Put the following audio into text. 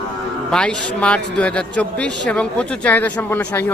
22 March 2024 এবং প্রচুর চাহিদা সম্পন্ন শাহী।